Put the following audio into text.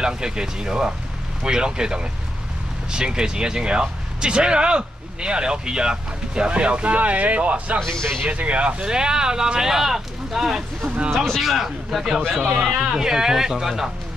人客加钱就好啊，规个拢加转来，先加钱的先来哦，1000啊！你啊了去啊啦，你定了去啊，1000块啊，上先加钱的先来啊。一个啊，人来啊，装修啊，太夸张了，太夸张了。